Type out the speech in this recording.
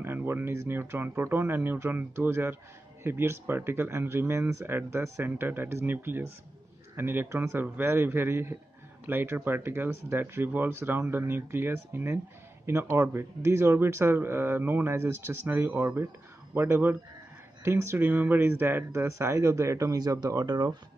And one is neutron. Proton and neutron, those are heaviest particle and remains at the center, that is nucleus. And electrons are very very lighter particles that revolves around the nucleus in an orbit. These orbits are known as a stationary orbit. Whatever things to remember is that the size of the atom is of the order of